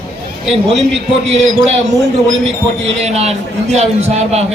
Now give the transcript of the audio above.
என் Olympic போட்டியிலே கூட 3 Olympic போட்டியிலே நான் இந்தியாவின் சார்பாக.